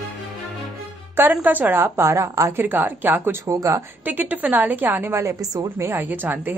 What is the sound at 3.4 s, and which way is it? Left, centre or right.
Speech, right.